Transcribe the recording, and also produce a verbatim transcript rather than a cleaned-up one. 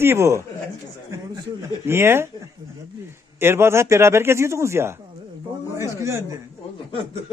Değil bu. Niye? Erbaa'da hep beraber geziyordunuz ya. O eskidendi.